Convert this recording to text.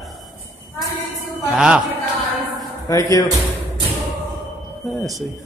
Hi, YouTube. Wow. Thank you. Yeah, see.